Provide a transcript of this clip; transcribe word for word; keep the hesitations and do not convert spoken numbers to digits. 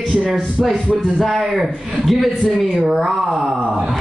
Or spliced with desire. Give it to me raw.